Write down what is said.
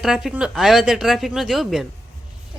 Traffic નો આવ્યા તે traffic નથી હો બેન.